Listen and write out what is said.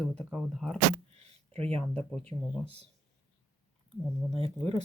Отака от гарна троянда потім у вас. Вон вона як виросте.